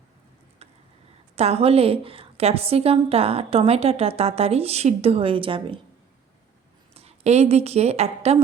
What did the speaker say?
তাহলে ক্যাপসিকামটা টমেটোটা তাড়াতাড়ি সিদ্ধ হয়ে যাবে। এই দিকে একটা।